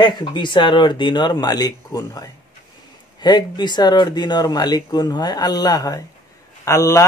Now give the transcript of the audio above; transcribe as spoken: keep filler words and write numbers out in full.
শেষ বিচাৰৰ দিনৰ মালিক কোন হয়? শেষ বিচাৰৰ দিনৰ মালিক কোন হয়? আল্লাহ হয়। আল্লাহ।